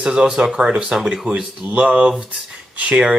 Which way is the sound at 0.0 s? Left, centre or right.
Centre.